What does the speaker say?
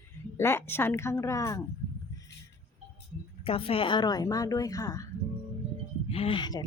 และชั้นข้างล่าง กาแฟอร่อยมากด้วยค่ะ เดี๋ยว